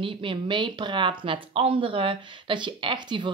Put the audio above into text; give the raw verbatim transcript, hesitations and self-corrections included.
Niet meer meepraat met anderen. Dat je echt die